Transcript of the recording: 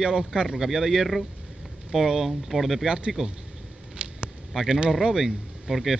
Los carros que había de hierro por de plástico, para que no los roben, porque